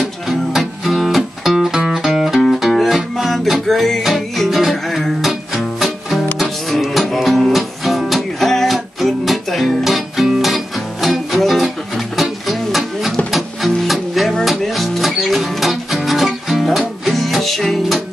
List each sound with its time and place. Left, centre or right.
0.5 s music: centre